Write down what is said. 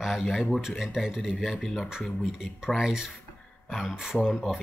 You are able to enter into the VIP lottery with a prize fund of